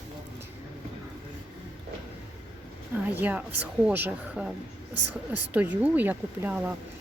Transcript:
Я в схожих стою, я купляла.